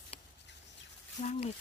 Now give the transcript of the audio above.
วางไว้